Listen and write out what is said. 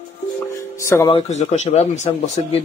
السلام عليكم، ازيكم يا شباب؟ مثال بسيط جدا.